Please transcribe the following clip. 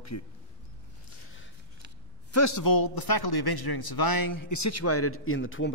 You. First of all, the Faculty of Engineering and Surveying is situated in the Toowoomba.